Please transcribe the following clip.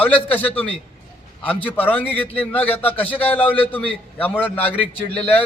लावलेच कसे तुम्ही? आमची परवानगी घेतली न घेता कसे काय लावले तुम्ही? यामुळे नागरिक चिडलेले आहेत.